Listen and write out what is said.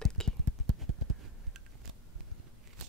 Thank you.